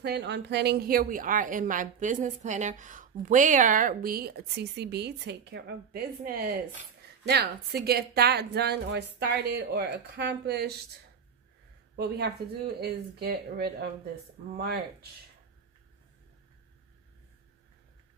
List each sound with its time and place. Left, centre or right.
0.0 s a woman's voice: right
11.9 s a woman's voice: right